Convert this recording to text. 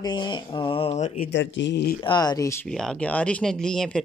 गए हैं और इधर जी आरिश भी आ गया। आरिश ने लिए फिर।